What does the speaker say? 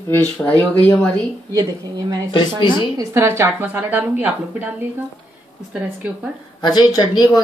Fish fry हो गई हमारी। ये देखें, ये मैं क्रिस्पी सी। इस तरह चाट मसाला डालूंगी, आप लोग भी डाल लीजिएगा इस तरह इसके ऊपर। अच्छा, ये चटनी कौन?